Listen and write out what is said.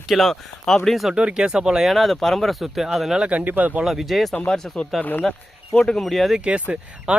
விற்கலாம் அப்படின்னு சொல்லிட்டு ஒரு கேஸை போடலாம். ஏன்னா அது பரம்பரை சொத்து, அதனால கண்டிப்பாக அது போடலாம். விஜய் சம்பாரிச்ச சொத்தாக இருந்தால் போட்டுக்க முடியாது கேஸு.